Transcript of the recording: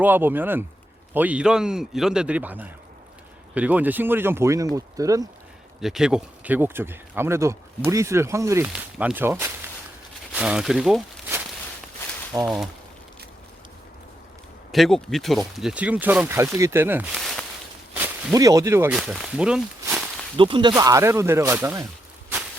들어와 보면은 거의 이런 데들이 많아요. 그리고 이제 식물이 좀 보이는 곳들은 이제 계곡 쪽에 아무래도 물이 있을 확률이 많죠. 그리고 계곡 밑으로 이제 지금처럼 갈수기 때는 물이 어디로 가겠어요? 물은 높은 데서 아래로 내려가잖아요.